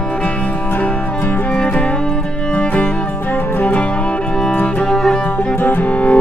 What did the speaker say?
(no speech)